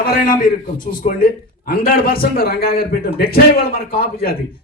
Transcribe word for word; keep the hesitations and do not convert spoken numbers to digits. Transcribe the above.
ఎవరైనా మీరు చూసుకోండి, హండ్రెడ్ పర్సెంట్ రంగా గారు పెట్టిన భిక్ష ఇవాళ మన కాపు జాతి.